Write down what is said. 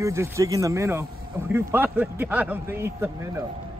We were just jigging the minnow, and we finally got him to eat the minnow.